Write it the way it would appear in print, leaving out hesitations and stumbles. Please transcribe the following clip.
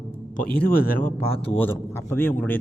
இப்போ 20 தடவை பார்த்து ஓதணும். அப்போவே உங்களுடைய